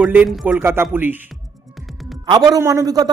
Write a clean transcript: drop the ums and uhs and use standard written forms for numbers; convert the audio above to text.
করলেন কলকাতা পুলিশ। আবারও মানবিকতা।